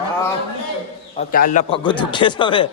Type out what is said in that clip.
Okay, આલ્લા પગો દુખે છે હવે.